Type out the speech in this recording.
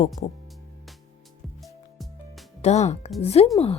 Року? Так, зима.